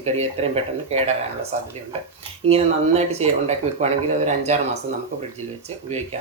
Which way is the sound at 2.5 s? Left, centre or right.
Centre.